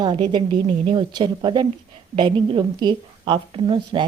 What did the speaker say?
రాలేదండి, నేనే వచ్చాను. పదండి డైనింగ్ రూమ్కి, ఆఫ్టర్నూన్ స్నాక్స్.